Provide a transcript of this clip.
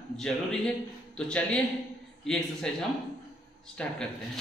जरूरी है। तो चलिए ये एक्सरसाइज हम स्टार्ट करते हैं।